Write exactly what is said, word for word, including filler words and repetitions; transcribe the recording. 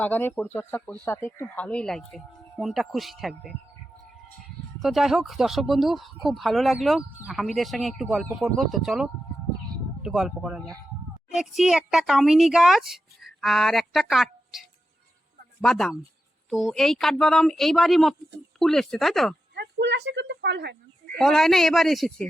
বাগানের পরিচর্যা করি, তাতে একটু ভালোই লাগবে, মনটা খুশি থাকবে। তো যাই হোক দর্শক বন্ধু, খুব ভালো লাগলো। হামিদের সঙ্গে একটু গল্প করব, তো চলো একটু গল্প করা যাক। দেখছি একটা কামিনী গাছ আর একটা কাঠ বাদাম। তো এই কাঠবাদাম এইবারই ফুল এসছে, তাই তো? হ্যাঁ, ফুল আসে কিন্তু ফল হয় না। ফল হয় না, এবার এসেছে।